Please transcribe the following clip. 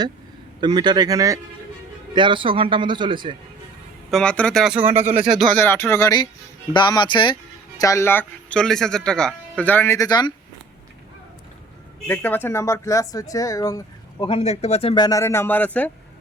তো মিটার এখানে 1300 ঘন্টার মতো চলেছে। তো মাত্র 1300 ঘন্টা চলেছে, 2018 গাড়ি, দাম আছে 4,40,000 টাকা। তো যারা নিতে চান, দেখতে পাচ্ছেন নাম্বার ফ্ল্যাশ হচ্ছে এবং ওখানে দেখতে পাচ্ছেন ব্যানারে নাম্বার আছে।